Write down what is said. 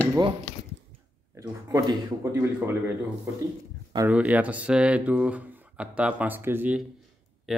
লাগিব। এইটো শুকতি, শুকতি বুলি ক'ব লাগিব, এইটো শুকতি। আৰু ইয়াত আছে এইটো আটা 5 কেজি।